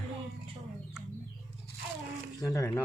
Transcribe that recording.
Nyob rau no.